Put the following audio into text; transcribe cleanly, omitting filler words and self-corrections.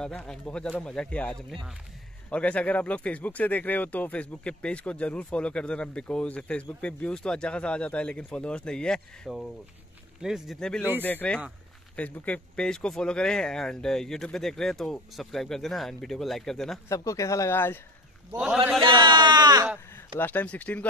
था एंड बहुत ज़्यादा मज़ा किया आज हमने। और कैसे अगर आप लोग फेसबुक से देख रहे हो तो फेसबुक के पेज को जरूर फॉलो कर देना, because Facebook पे व्यूज़ तो अच्छा खासा आ जाता है लेकिन फॉलोअर्स नहीं है। तो प्लीज़ जितने भी लोग देख रहे हैं फेसबुक के पेज को फॉलो करें एंड यूट्यूब पे देख रहे हैं तो सब्सक्राइब कर देना एंड वीडियो को लाइक कर देना। सबको कैसा लगा आज? बहुत बढ़िया। लास्ट टाइम 16 को।